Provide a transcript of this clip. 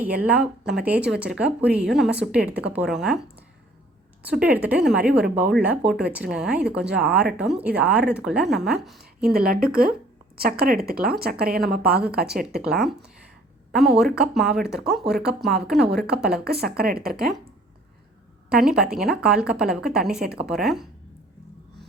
எல்லா நம்ம தேய்ச்சி வச்சுருக்க பூரியையும் நம்ம சுட்டு எடுத்துக்க போகிறோங்க. சுட்டு எடுத்துகிட்டு இந்த மாதிரி ஒரு பவுலில் போட்டு வச்சுருங்க. இது கொஞ்சம் ஆறட்டும். இது ஆறுறதுக்குள்ளே நம்ம இந்த லட்டுக்கு சர்க்கரை எடுத்துக்கலாம். சர்க்கரையை நம்ம பாகு காய்ச்சி எடுத்துக்கலாம். நம்ம 1 கப் மாவு எடுத்திருக்கோம். 1 கப் மாவுக்கு நான் 1 கப் அளவுக்கு சர்க்கரை எடுத்திருக்கேன். தண்ணி பார்த்திங்கன்னா 1/4 கப் அளவுக்கு தண்ணி சேர்த்துக்க போகிறேன்.